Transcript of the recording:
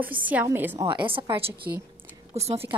Oficial mesmo. Ó, essa parte aqui costuma ficar